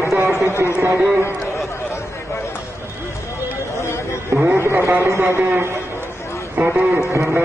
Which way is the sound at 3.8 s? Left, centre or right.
Left.